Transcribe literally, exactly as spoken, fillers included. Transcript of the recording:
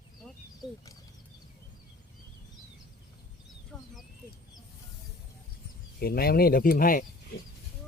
แฮตติก ช่องแฮตติก เห็นไหมนี่เดี๋ยวพิมพ์ให้